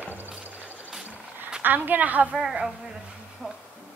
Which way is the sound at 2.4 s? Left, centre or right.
Centre.